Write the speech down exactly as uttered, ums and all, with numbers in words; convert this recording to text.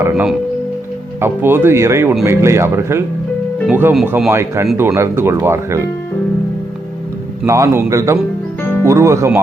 காரணம், அப்போது இறை உண்மைகளை அவர்கள் முகமுகமாய் கண்டு உணர்ந்து கொள்வார்கள். நான் உங்களிடம் உருவகமாக.